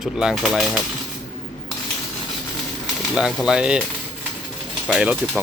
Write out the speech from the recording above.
ชุดรางสไลด์ครับ ชุดรางสไลด์ ใส่รถ12